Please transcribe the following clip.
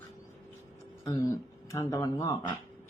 ทานตะวันงอกอ่ะ